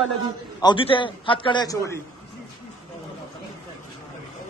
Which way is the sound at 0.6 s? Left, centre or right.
Centre.